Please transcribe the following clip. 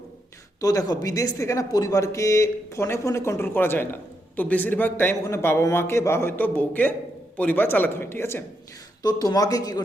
তো দেখো, বিদেশ থেকে না পরিবারকে ফোনে ফোনে কন্ট্রোল করা যায় না। তো বেশিরভাগ টাইম ওখানে বাবা মাকে বা হয়তো বউকে পরিবার চালাতে হয়, ঠিক আছে? তো তোমাকে কী?